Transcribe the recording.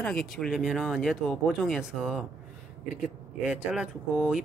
하게 키우려면은 얘도 모종에서 이렇게 잘라주고.